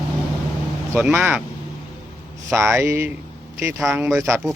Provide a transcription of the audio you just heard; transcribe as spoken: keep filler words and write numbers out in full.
ส่วนมาก สาย ที่ทางบริษัทผู้